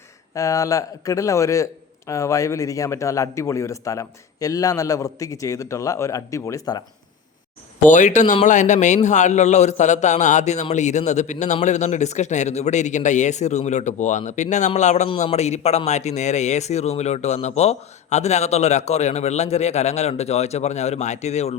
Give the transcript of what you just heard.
നല്ല കിടിലം ഒരു വൈബിലിരിക്കാൻ പറ്റിയ നല്ല അടിപൊളി ഒരു സ്ഥലം. എല്ലാം നല്ല വൃത്തിക്ക് ചെയ്തിട്ടുള്ള ഒരു അടിപൊളി സ്ഥലം. പോയിട്ട് നമ്മൾ അതിന്റെ മെയിൻ ഹാളിലുള്ള ഒരു സ്ഥലത്താണ് ആദ്യം നമ്മൾ ഇരുന്നത്. പിന്നെ നമ്മളിരുന്നുകൊണ്ട് ഡിസ്കഷൻ ആയിരുന്നു, ഇവിടെ ഇരിക്കേണ്ട AC റൂമിലോട്ട് പോകാമെന്ന്. പിന്നെ നമ്മൾ അവിടെ നിന്ന് നമ്മുടെ ഇരിപ്പടം മാറ്റി നേരെ AC റൂമിലോട്ട് വന്നപ്പോൾ അതിനകത്തുള്ള ഒരു അക്വേറിയമാണ്. വെള്ളം ചെറിയ കലങ്ങലുണ്ട്. ചോദിച്ചാൽ പറഞ്ഞ് അവർ മാറ്റിയതേ ഉള്ളൂ.